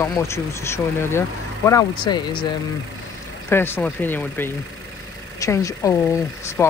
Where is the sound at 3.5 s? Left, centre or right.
Centre.